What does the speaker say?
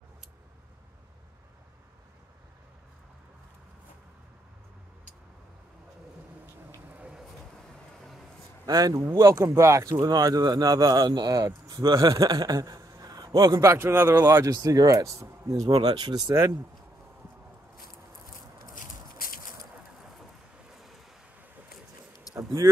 And welcome back to another Elijah Cigarettes, is what I should have said. A